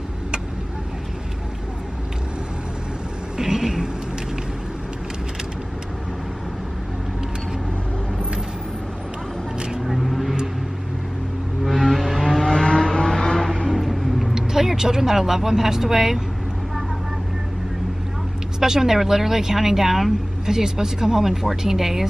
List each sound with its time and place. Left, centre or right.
3.3 s vehicle: centre
9.8 s vehicle: centre
11.6 s music: centre
12.5 s a sound: left
13.7 s a sound: centre
14.3 s speech: centre
18.6 s speech: centre